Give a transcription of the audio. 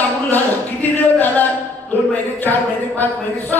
झाला, किती दिवस झाला? 2 महिने, 4 महिने, 5 महिने, 6.